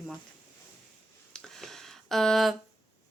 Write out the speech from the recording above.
Знімати.